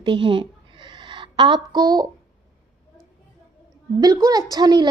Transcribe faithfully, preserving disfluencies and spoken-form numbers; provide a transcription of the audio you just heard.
हैं, आपको बिल्कुल अच्छा नहीं।